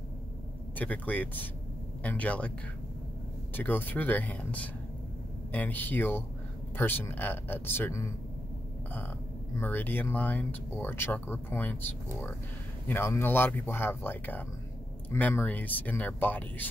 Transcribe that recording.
Typically it's angelic, to go through their hands and heal a person at certain meridian lines or chakra points, or, you know, and a lot of people have like memories in their body.